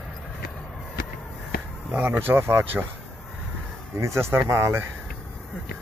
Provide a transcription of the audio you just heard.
No, non ce la faccio. Inizia a star male.